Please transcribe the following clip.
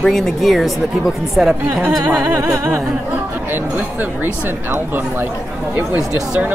Bringing the gear so that people can set up and pantomime like they're playing. And with the recent album, like, it was discernible.